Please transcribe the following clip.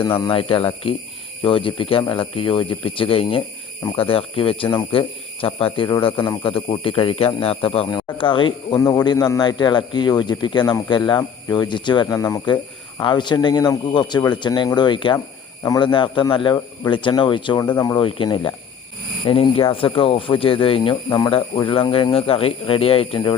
നന്നായിട്ട് ഇളക്കി യോജിപ്പിക്കാം. ഇളക്കി യോജിപ്പിച്ച് കഴിഞ്ഞ് നമുക്കത് ഇറക്കി വെച്ച് നമുക്ക് ചപ്പാത്തിയുടെ കൂടെയൊക്കെ നമുക്കത് കൂട്ടി കഴിക്കാം. നേരത്തെ പറഞ്ഞു കറി ഒന്നുകൂടി നന്നായിട്ട് ഇളക്കി യോജിപ്പിക്കാം. നമുക്കെല്ലാം യോജിച്ച് വരണം. നമുക്ക് ആവശ്യമുണ്ടെങ്കിൽ നമുക്ക് കുറച്ച് വെളിച്ചെണ്ണയും കൂടെ ഒഴിക്കാം. നമ്മൾ നേരത്തെ നല്ല വെളിച്ചെണ്ണ ഒഴിച്ചുകൊണ്ട് നമ്മൾ ഒഴിക്കുന്നില്ല. ഇനി ഗ്യാസൊക്കെ ഓഫ് ചെയ്ത് കഴിഞ്ഞു. നമ്മുടെ ഉരുളൻകിഴങ്ങ് കറി റെഡി ആയിട്ടുണ്ട്.